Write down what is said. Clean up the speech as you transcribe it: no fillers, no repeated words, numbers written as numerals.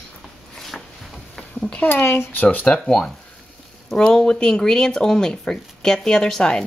Okay. So step one. Roll with the ingredients only. Forget the other side.